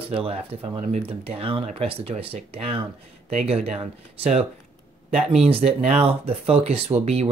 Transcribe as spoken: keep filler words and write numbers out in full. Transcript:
To the left. If I want to move them down, I press the joystick down, they go down. So that means that now the focus will be where